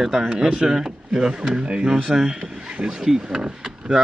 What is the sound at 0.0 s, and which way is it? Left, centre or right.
Speech, centre.